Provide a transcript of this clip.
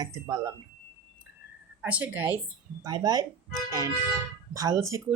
রাখতে পারলাম না। আচ্ছা guys, bye bye and ভালো থেকো।